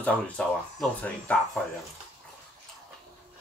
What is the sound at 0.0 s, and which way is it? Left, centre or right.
Speech, centre.